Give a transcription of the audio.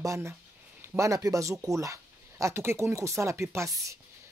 Bana mpe bazokola, atuka ekomi kosala mpe pasi.